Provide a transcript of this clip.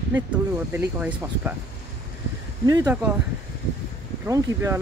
Need toimuvad neil iga esmaspäev. Nüüd aga rongi peale.